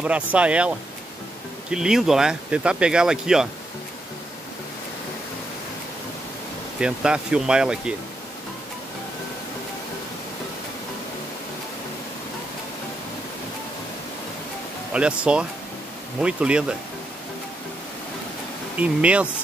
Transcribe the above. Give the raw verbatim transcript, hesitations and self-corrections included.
Abraçar ela. Que lindo, né? Tentar pegar ela aqui, ó. Tentar filmar ela aqui. Olha só, muito linda. Imensa.